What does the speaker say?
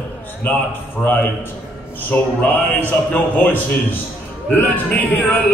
Not fright. So rise up your voices. Let me hear a